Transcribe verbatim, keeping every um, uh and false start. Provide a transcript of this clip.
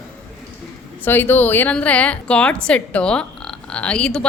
So ಇದು ಏನಂದರೆ card set ಇದು.